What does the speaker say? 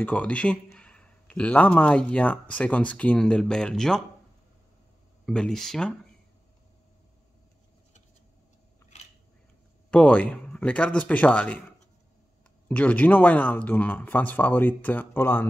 I codici, la maglia second skin del Belgio, bellissima. Poi le card speciali, Georginio Wijnaldum, fans favorite Olanda.